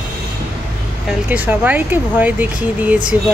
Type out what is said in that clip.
কালকে সবাইকে ভয় দেখিয়ে দিয়েছে।